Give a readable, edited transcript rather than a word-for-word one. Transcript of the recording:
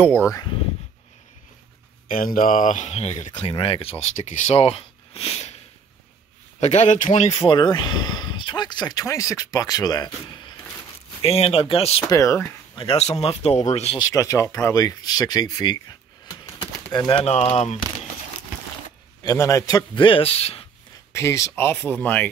Door. And I gotta get a clean rag. It's all sticky. So I got a 20 footer. It's like 26 bucks for that. And I've got spare. I got some left over. This will stretch out probably 6-8 feet. And then I took this piece off of my